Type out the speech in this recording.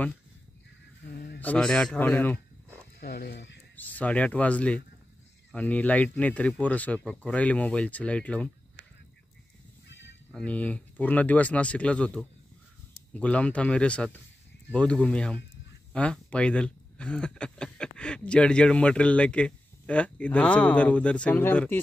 8:30, 8:45, 8:30 वाजले आणि लाईट नाही तरी पोरं स्वयंपाक करू राहिले मोबाईलचं लाईट लावून. आणि पूर्ण दिवस नाशिकलाच होतो. गुलाम था मेरे साथ, बहुत घूमे हम. हाँ, पैदल जड जड मटेरियल लेके, हाँ, इधर से उधर, उधर से उधर.